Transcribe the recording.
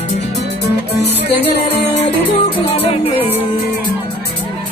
Kɛnkɛrɛrɛ dugu.